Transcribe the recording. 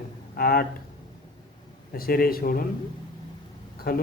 8 असे रेष ओढून खालून.